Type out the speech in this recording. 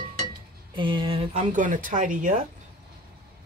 And I'm going to tidy up.